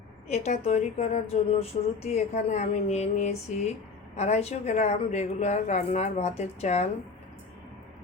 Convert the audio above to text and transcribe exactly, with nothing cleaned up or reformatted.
এটা তৈরি করার জন্য শুরুতেই এখানে আমি নিয়ে নিয়েছি আড়াইশো গ্রাম রেগুলার রান্নার ভাতের চাল।